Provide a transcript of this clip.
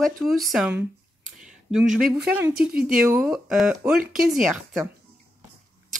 À tous. Donc je vais vous faire une petite vidéo haul Caseart.